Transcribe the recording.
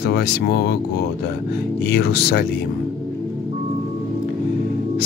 8 года. Иерусалим.